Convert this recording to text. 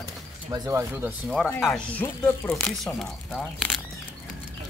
Mas eu ajudo a senhora, ajuda profissional, tá?